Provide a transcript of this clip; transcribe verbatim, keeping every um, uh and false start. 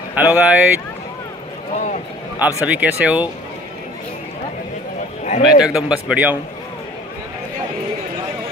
Hello guys, आप सभी कैसे हो? मैं तो एकदम बस बढ़िया हूँ।